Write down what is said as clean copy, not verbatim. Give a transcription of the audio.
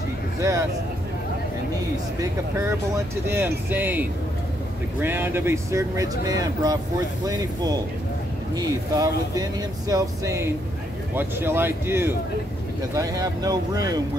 He possessed. And he spake a parable unto them, saying, The ground of a certain rich man brought forth plentiful. And he thought within himself, saying, What shall I do? Because I have no room.